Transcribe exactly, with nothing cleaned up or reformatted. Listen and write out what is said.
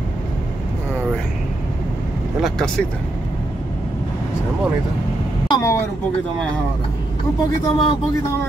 A ver. Ve las casitas. Se ven bonitas. Vamos a ver un poquito más ahora. Un poquito más, un poquito más.